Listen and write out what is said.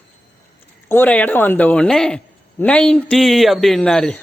ஒரு இடம் வந்த உடனே 90 அப்படின்னாரு.